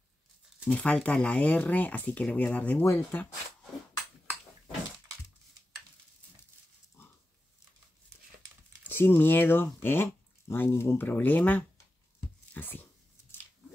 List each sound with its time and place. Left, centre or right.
0.7 s speech: centre
2.8 s speech: left
8.8 s speech: left